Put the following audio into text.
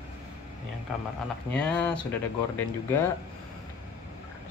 Ini yang kamar anaknya sudah ada gorden juga.